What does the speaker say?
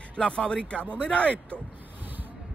La fabricamos. Mira esto.